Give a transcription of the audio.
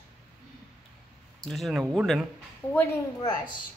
This is a wooden. Wooden brush.